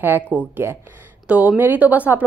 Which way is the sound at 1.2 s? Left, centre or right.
Right.